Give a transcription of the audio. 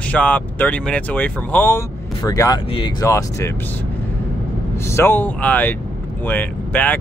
Shop 30 minutes away from home. Forgot the exhaust tips. So I went back.